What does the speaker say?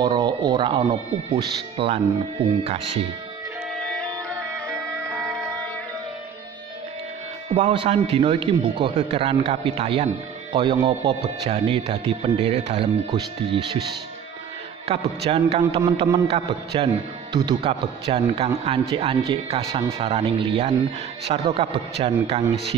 Ora ana pupus lan pungkase. Waosan dina iki mbuka kekeran kapitayan kaya ngapa begjane dadi penderek dalem Gusti Yesus. Kabegjan kang temen-temen kabegjan, dudu kabegjan kang ancik-ancik kasangsaraning liyan sarta kabegjan kang.